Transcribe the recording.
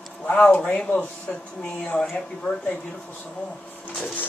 Wow, Rainbow said to me, happy birthday, beautiful soul.